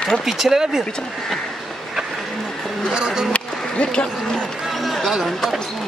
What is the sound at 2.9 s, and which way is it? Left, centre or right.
Speech, centre.